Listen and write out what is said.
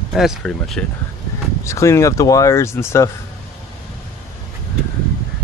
That's pretty much it. Just cleaning up the wires and stuff.